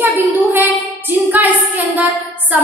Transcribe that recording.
बिंदु हैं जिनका इसके अंदर।